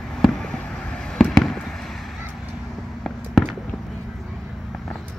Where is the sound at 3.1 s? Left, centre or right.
Centre.